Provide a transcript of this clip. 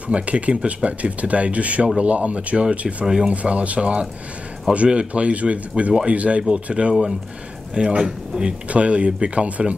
From a kicking perspective today, just showed a lot of maturity for a young fella. So I was really pleased with what he's able to do, and clearly you'd be confident.